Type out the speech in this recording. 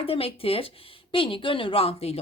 Demektir. Beni gönül rahatlığıyla